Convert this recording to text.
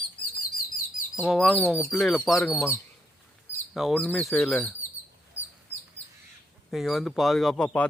அம்மா வாங்கம்மா, உங்கள் பிள்ளைகளை பாருங்கம்மா. நான் ஒன்றுமே செய்யலை. நீங்கள் வந்து பாதுகாப்பாக பார்த்து.